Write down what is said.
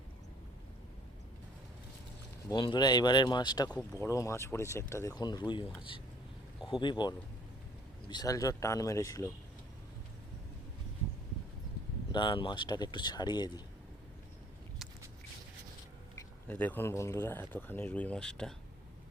বন্ধুরা, এবারের মাছটা খুব বড় মাছ পড়েছে একটা, দেখুন রুই মাছ, খুবই বড়, বিশাল জোর টান মেরেছিল। দাঁড়ান মাছটাকে একটু ছাড়িয়ে দিই। দেখুন বন্ধুরা, এতখানি রুই মাছটা।